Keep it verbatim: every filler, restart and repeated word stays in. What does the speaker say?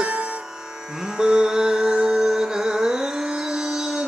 Ma.